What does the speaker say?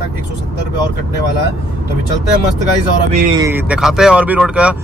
170 रुपये और कटने वाला है। तो अभी चलते हैं मस्त गाइस और अभी दिखाते हैं और भी रोड का।